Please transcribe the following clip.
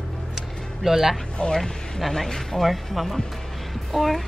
Lola or Nanay or Mama or